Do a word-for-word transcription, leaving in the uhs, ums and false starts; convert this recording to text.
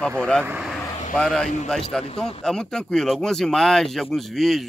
Favorável para inundar a estrada. Então, está muito tranquilo. Algumas imagens, alguns vídeos.